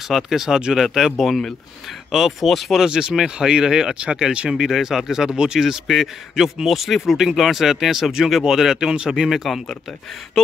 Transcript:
साथ के साथ जो रहता है bone meal, phosphorus जिसमें हाई रहे, अच्छा कैल्शियम भी रहे साथ के साथ, वो चीज़ इस पर जो mostly fruiting plants रहते हैं, सब्जियों के पौधे रहते हैं, उन सभी में काम करता है। तो।